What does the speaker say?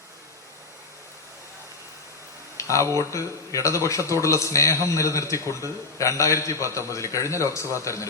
ആ വോട്ട് ഇടതുപക്ഷത്തോടുള്ള സ്നേഹം നിലനിർത്തിക്കൊണ്ട് 2019 കഴിഞ്ഞ ലോക്സഭാ തെരഞ്ഞെടുപ്പ്.